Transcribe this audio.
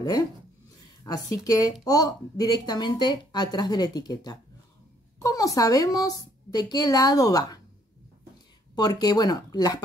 ¿eh? Así que, o directamente atrás de la etiqueta. ¿Cómo sabemos de qué lado va? Porque, bueno, las